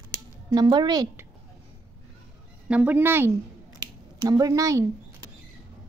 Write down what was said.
Number 8. Number 9. Number 9.